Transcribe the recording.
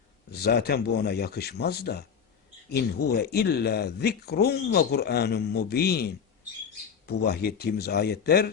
Zaten bu ona yakışmaz da. İn huve illa zikrun ve Kur'anun mubin. Bu vahyettiğimiz ayetler.